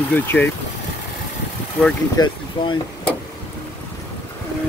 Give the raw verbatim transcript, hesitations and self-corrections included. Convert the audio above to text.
In good shape. Working, tested fine.